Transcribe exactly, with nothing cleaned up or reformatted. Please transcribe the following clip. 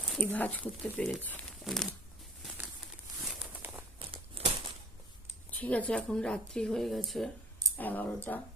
এই ভাঁজ করতে পেরেছি। ঠিক আছে, এখন রাত্রি হয়ে গেছে এগারোটা।